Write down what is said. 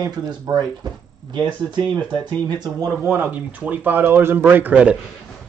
For this break. Guess the team. If that team hits a 1 of 1, I'll give you $25 in break credit.